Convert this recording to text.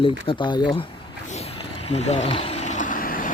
Late na tayo. Mag